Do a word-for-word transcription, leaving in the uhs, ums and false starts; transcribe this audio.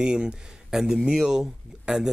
And the meal, and then.